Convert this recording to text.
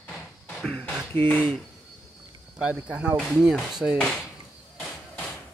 Aqui, Praia de Carnaubinha, você.